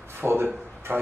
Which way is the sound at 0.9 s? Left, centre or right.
Right.